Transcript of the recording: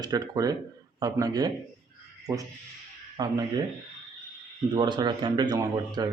করে আপনাকে দুয়ারে সরকার ক্যাম্পে জমা করতে হবে।